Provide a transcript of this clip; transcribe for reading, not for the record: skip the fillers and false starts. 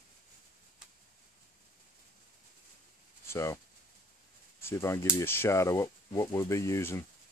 So, see if I can give you a shot of what we'll be using.